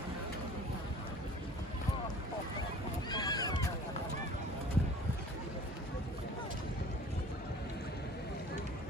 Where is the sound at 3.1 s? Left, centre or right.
Centre.